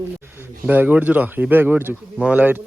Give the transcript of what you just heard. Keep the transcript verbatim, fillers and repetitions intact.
Bag മേടിച്ചിട്ടാ, ഈ bag മേടിച്ചു നാലായിരത്തി.